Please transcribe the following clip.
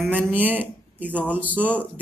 MNA is also